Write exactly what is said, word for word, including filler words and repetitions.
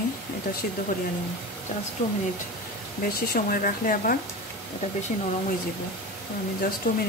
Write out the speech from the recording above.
এটা সিদ্ধ করিয়া নিব just two minute. বেশি সময় রাখলে আবার এটা বেশি নরম হয়ে যাব। তো আমি just two minute.